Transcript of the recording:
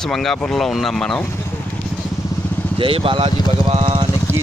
మంగాపురంలో ఉన్నాం మనం. జై బాలాజీ భగవానికి.